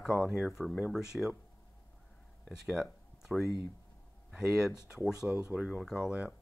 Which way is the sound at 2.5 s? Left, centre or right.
Centre.